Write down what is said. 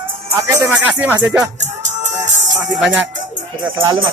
Oke, terima kasih Mas Jojo. Terima kasih banyak. Sukses selalu, Mas.